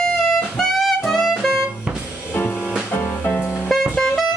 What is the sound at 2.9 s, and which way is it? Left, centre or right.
Music, left.